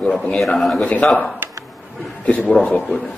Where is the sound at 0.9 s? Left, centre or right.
Centre.